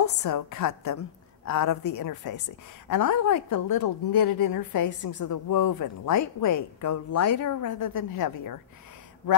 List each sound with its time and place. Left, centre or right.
0.0 s a woman's voice: left
3.6 s a woman's voice: left
4.4 s a woman's voice: left